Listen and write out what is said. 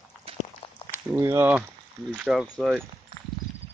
Here we are, new job site.